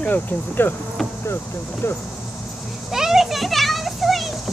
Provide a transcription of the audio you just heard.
Go, Kinsley, go. Go, Kinsley, go. Baby, sit down on the swing.